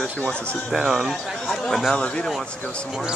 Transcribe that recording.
She wants to sit down, but now Lavita wants to go somewhere